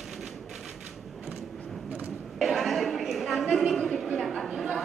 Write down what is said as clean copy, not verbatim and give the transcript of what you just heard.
అందరికీ.